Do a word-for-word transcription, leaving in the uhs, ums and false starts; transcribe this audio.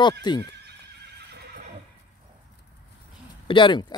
Rotting. Gyerünk!